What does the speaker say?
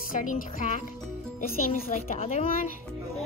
Starting to crack, the same as like the other one.